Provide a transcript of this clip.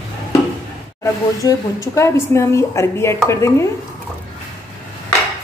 हमारा गोश्त जो है भुन चुका है। अब इसमें हम ये अरबी ऐड कर देंगे।